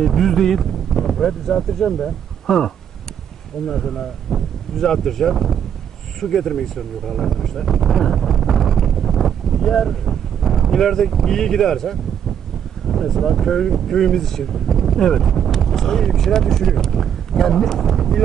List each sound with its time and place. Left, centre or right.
0.0 s speech: centre
7.3 s wind noise: centre
12.8 s a sound: centre
13.2 s speech: centre